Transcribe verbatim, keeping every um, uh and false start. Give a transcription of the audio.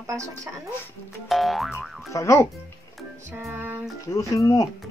Pasok sa ano? Sa ano? Sa... Ayusin mo.